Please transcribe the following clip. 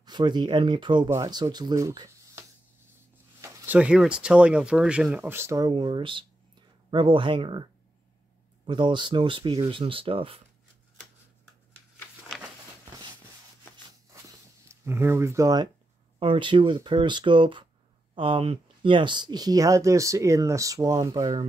for the enemy Probot, so it's Luke. So here it's telling a version of Star Wars Rebel Hangar with all the snowspeeders and stuff. And here we've got R2 with a periscope. Yes, he had this in the swamp, I